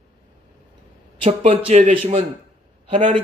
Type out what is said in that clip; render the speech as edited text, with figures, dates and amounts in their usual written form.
첫 번째 대심은 하나님.